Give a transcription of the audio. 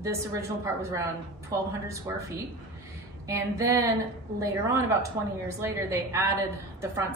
This original part was around 1,200 square feet. And then later on, about 20 years later, they added the front.